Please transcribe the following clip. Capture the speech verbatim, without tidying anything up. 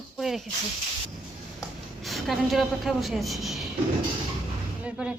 করে রেখেছি, কারেন্টের অপেক্ষায় বসে আছি। এরপরে।